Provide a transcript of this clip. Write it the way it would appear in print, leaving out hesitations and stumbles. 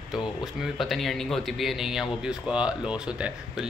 तो उसमें भी पता नहीं अर्निंग होती भी है नहीं, या वो भी उसका लॉस होता है। तो।